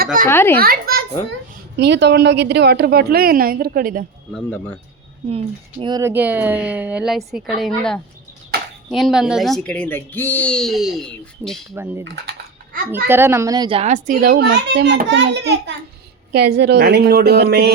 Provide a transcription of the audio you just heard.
ಹಾಂ ರೀ, ನೀವು ತೊಗೊಂಡೋಗಿದ್ರಿ ವಾಟರ್ ಬಾಟ್ಲು ಏನು ಇದ್ರ ಕಡೆದ? ನಂದಮ್ಮ. ಇವ್ರಿಗೆ LIC ಕಡೆಯಿಂದ ಏನು ಬಂದದ? ಕಡೆಯಿಂದ ಗಿಫ್ಟ್ ಬಂದಿದ್ದು. ಈ ಥರ ನಮ್ಮ ಮನೇಲಿ ಜಾಸ್ತಿ ಇದಾವು. ಮತ್ತೆ ಮತ್ತೆ ಮತ್ತೆ ಕ್ಯಾಸರ್. ನನಗೆ ನೋಡು ಅಮ್ಮೆ.